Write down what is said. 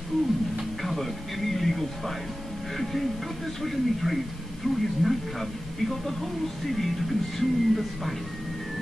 Covered in illegal spice. Thank goodness for Dimitri. Through his nightclub, he got the whole city to consume the spice.